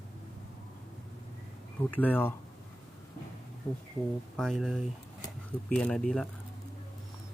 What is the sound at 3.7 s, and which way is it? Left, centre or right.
Speech, centre.